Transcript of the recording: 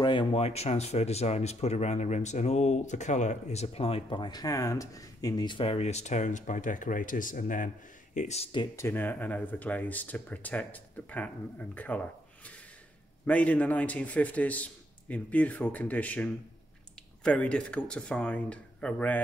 Grey and white transfer design is put around the rims, and all the colour is applied by hand in these various tones by decorators, and then it's dipped in an overglaze to protect the pattern and colour. Made in the 1950s, in beautiful condition, very difficult to find, a rare